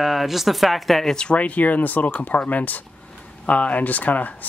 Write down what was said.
Just the fact that it's right here in this little compartment and just kind of